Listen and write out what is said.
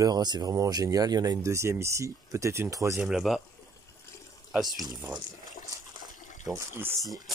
C'est vraiment génial. Il y en a une deuxième ici, peut-être une troisième là-bas. À suivre. Donc ici,